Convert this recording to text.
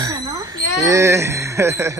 Yeah.